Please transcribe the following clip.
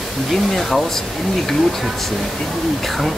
Gehen wir raus in die Gluthitze, in die kranken.